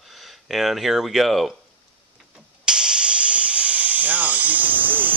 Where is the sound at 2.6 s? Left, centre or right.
Centre; by 5.1 s right.